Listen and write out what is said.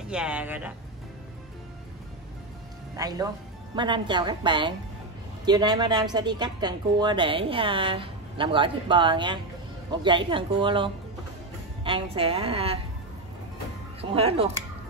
Già rồi đó. Đây luôn. Madam chào các bạn. Chiều nay Madam sẽ đi cắt càng cua để làm gỏi thịt bò nha. Một dãy càng cua luôn. Ăn sẽ không hết luôn.